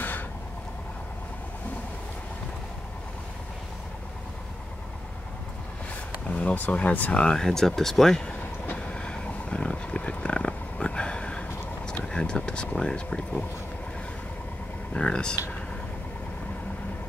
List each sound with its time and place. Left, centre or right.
6.2 s speech: left
7.2 s speech: centre
8.7 s a sound: centre
15.0 s speech: centre